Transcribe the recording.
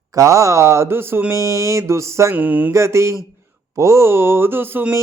కాదు సుమీ దుస్సంగతి పోదు సుమీ.